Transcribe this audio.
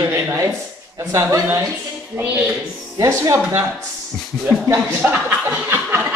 Saturday nights and Sunday nights. Chicken flakes. Yes, we have nuts.